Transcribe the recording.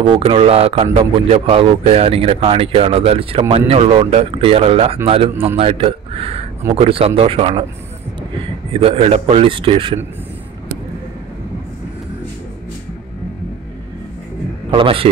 പോക്കിനുള്ള കണ്ടം പുഞ്ച ഭാഗമൊക്കെ ഞാനിങ്ങനെ കാണിക്കുകയാണ്. അതായത് ഇച്ചിരി മഞ്ഞുള്ളതുകൊണ്ട് ക്ലിയർ അല്ല, എന്നാലും നന്നായിട്ട് നമുക്കൊരു സന്തോഷമാണ്. ഇത് ഇടപ്പള്ളി സ്റ്റേഷൻ, കളമശ്ശേരി.